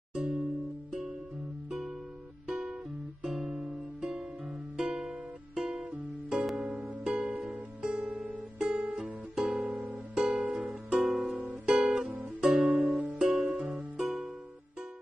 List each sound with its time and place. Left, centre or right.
0.1 s music: centre
2.4 s music: centre
10.4 s music: right
11.0 s music: centre
11.6 s guitar: centre
12.4 s music: centre